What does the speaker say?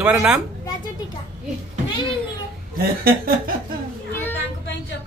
तुम्हारा नाम? ରାଜଟିକା।